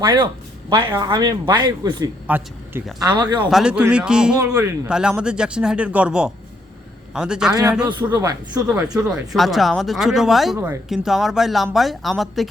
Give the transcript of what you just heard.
ভাই, ভাই, আমি ভাই কইছি। আচ্ছা, ঠিক আছে। আমাকে অপমান করি তাহলে তুমি কি না, অপমান করি না। তাহলে আমাদের জ্যাকসন হাইটের গর্ব, আমাদের জ্যাকসন আমি আপনার হাইটের ছোট ভাই, ছোট ভাই, ছোট ভাই, ছোট ভাই। আচ্ছা, আমাদের ছোট ভাই, আমি আপনার ছোট ভাই। কিন্তু আমার ভাই লাম্বাই আমার থেকে।